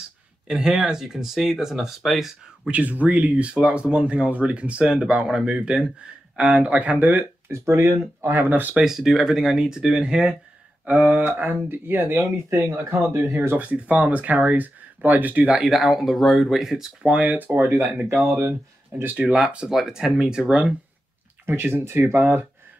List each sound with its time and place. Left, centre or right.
0.5 s speech: centre
2.7 s speech: right
7.4 s speech: right
8.8 s speech: centre
10.9 s speech: right
12.2 s speech: right
13.6 s speech: right
15.6 s speech: centre
17.0 s speech: right
18.2 s speech: right
19.0 s speech: right
21.5 s speech: right